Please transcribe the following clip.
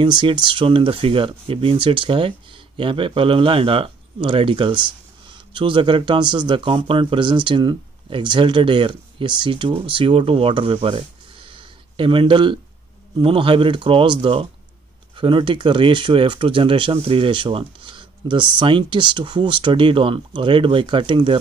Seeds shown in the figure. ये been seeds क्या है यहाँ पे? Palmella and radicals. Choose the correct answers. The component present in exhaled air, ये CO2 water vapour है। A Mendel monohybrid cross the phenotypic ratio F2 generation 3:1. The scientist who studied on red by cutting their